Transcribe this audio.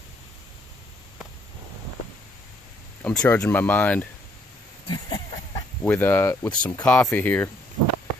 I'm charging my mind with some coffee here.